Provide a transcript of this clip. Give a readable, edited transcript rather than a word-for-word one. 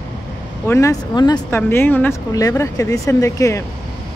Unas también, unas culebras que dicen de que